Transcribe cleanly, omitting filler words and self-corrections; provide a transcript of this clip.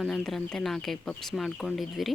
ಒಂದೊಂದರಂತೆ 4 egg puffs ಮಾಡ್ಕೊಂಡಿದ್ವಿ ರೀ.